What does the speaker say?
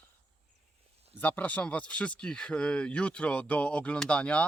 Zapraszam Was wszystkich jutro do oglądania.